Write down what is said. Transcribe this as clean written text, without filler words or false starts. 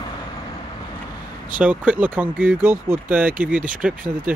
So a quick look on Google would give you a description of the